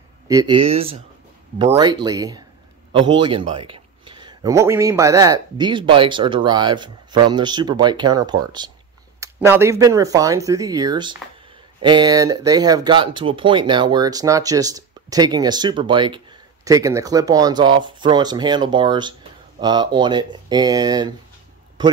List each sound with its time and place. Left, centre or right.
0.3 s speech: centre